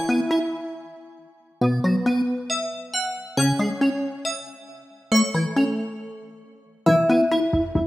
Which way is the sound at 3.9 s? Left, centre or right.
Right.